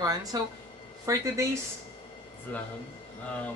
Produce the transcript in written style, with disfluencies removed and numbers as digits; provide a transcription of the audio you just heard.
So, for today's vlog,